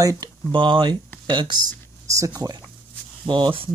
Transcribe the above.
By x square both.